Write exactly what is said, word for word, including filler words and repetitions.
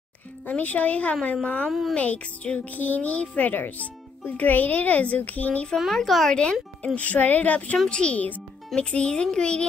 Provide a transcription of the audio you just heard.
Let me show you how my mom makes zucchini fritters. We grated a zucchini from our garden and shredded up some cheese. Mix these ingredients.